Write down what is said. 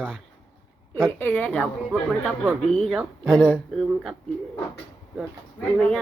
ไอ้แรกอะมันขับรถดีแล้ว ไอ้เนี่ย คือมันขับรถมันไม่